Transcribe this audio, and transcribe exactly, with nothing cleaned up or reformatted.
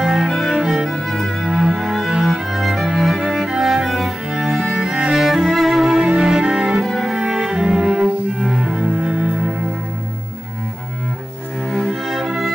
(no speech)